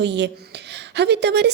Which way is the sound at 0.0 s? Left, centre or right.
Right.